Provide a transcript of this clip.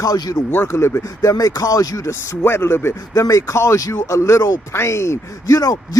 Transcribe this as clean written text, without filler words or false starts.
Cause you to work a little bit. That may cause you to sweat a little bit. That may cause you a little pain. You know,